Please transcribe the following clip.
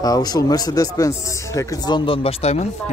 Ушул Mercedes Benz 210дон баштаймын.